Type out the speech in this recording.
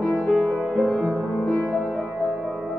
(no speech)